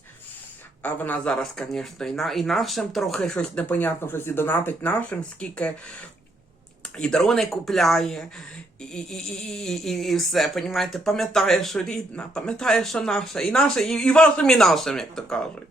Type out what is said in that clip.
А вона зараз, звісно, і нашим трохи щось непонятно, щось і донатить нашим, скільки і дрони купляє, і все, понімаєте, пам'ятає, що рідна, пам'ятає, що наша, і наша, і вашим, і нашим, як то кажуть.